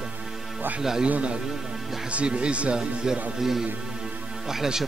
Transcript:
وأحلى عيونك يا حسيب عيسى من دير عطية، وأحلى شباب.